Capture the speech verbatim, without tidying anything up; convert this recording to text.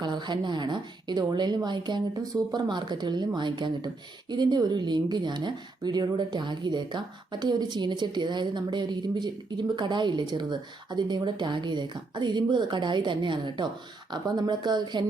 Colour ഹെന്നയാണ്. ഇത് ഓൺലൈനിൽ വാങ്ങിക്കാൻ കിട്ടും, സൂപ്പർ മാർക്കറ്റുകളിലും വാങ്ങിക്കാൻ കിട്ടും. ഇതിന്റെ ഒരു ലിങ്ക് ഞാൻ വീഡിയോയിലൂടെ ടാഗ് ചെയ്തേക്കാം. മറ്റേ ഒരു ചീനച്ചട്ടി, അതായത് നമ്മുടെ ഒരു ഇരുമ്പ് ഇരുമ്പ് കടായില്ലേ ചെറുത്, അതിന്റെയും കൂടെ ടാഗ് ചെയ്തേക്കാം. അത് ഇരുമ്പ് കടായി തന്നെയാണ് കേട്ടോ. അപ്പോൾ നമ്മളൊക്കെ ഹെന്ന.